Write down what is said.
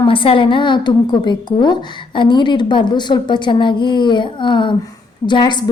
ಮಸಾಲೆನ ತುಂಬ್ಕೋಬೇಕು. ನೀರಿರಬಾರ್ದು, ಸ್ವಲ್ಪ ಚೆನ್ನಾಗಿ ಜಾಡಿಸ್ಬಿಟ್ಟು.